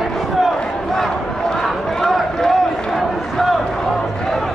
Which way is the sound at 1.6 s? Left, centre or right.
Centre.